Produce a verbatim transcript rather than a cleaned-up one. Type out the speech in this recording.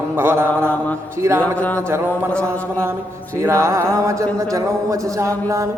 భవ రామ రామ. శ్రీరామచంద్ర చరణో మనసా స్మరామి, శ్రీరామచంద్ర చరణో వచసా.